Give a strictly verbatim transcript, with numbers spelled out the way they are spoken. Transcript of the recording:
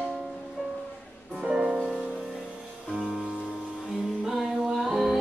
In my